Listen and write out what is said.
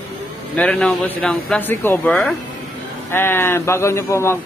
Meron naman po silang plastic cover. And bago nyo po